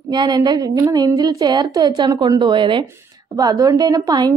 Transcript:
ഞാൻ എന്റെ ഇങ്ങനെ നെഞ്ചിൽ ചേർത്ത് വെച്ചാണ് കൊണ്ടുപോയത്. അപ്പോൾ അതുകൊണ്ട് തന്നെ.